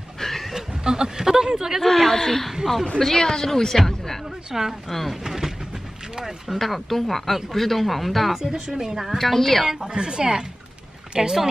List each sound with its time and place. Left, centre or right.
0.2 s a sound: centre
0.6 s a sound: centre
1.8 s speech: centre
4.5 s a woman's voice: centre
4.8 s speech: centre
5.2 s a sound: centre
6.1 s a woman's voice: centre
6.6 s speech: centre
8.6 s a woman's voice: centre
9.7 s a woman's voice: centre